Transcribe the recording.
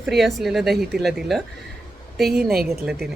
Free असलेलं दही तिला दिलं, तेही नाही घेतलं तिने.